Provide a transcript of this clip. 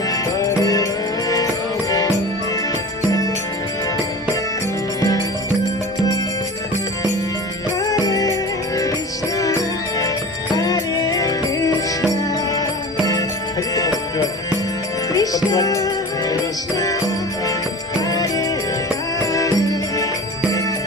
Hare Rama. Hare Krishna, Hare Krishna, Хотите подпевать? Krishna Krishna, Hare Hare.